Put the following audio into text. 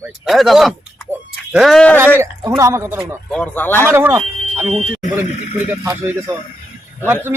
এই দাদা। এই শুনো, আমার কথা শুনো। তোর জ্বালা। আমার শুনো, আমি শুনছি বলে মেট্রিক পরীক্ষা ফাঁস হয়ে গেছো তোমার তুমি।